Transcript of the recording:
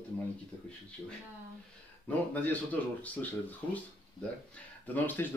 Ты маленький такой щелчок. Да. Ну, надеюсь, вы тоже слышали этот хруст, да? До новых встреч.